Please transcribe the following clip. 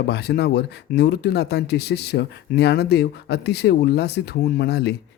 भाषणावर निवृत्तीनाथांचे शिष्य ज्ञानदेव अतिशय उल्हासित होऊन म्हणाले.